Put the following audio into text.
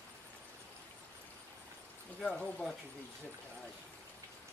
We got a whole bunch of these zip ties.